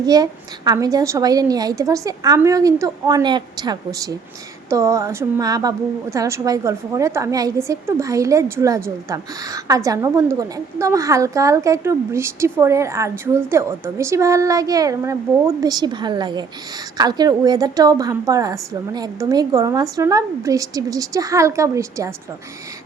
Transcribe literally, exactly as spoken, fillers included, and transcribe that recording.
গিয়ে আমি যেন সবাই নিয়ে আইতে পারছি, আমিও কিন্তু অনেকটা খুশি। তো মা বাবু তারা সবাই গল্প করে, তো আমি আই গেছি একটু ভাইলে ঝুলা ঝুলতাম। আর জানো বন্ধুগণ, একদম হালকা হালকা একটু বৃষ্টি পড়ে আর ঝুলতে অত বেশি ভালো লাগে, মানে বহুত বেশি ভাল লাগে। কালকের ওয়েদারটাও ভাম্পার আসলো, মানে একদমই গরম আসলো না, বৃষ্টি বৃষ্টি হালকা বৃষ্টি আসলো।